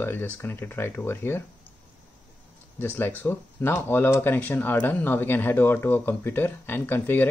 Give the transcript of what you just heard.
I'll just connect it right over here, just like so. Now all our connections are done. Now we can head over to our computer and configure.